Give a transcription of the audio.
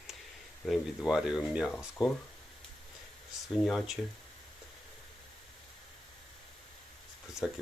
Відварюємо м'яско свиняче. Всякі.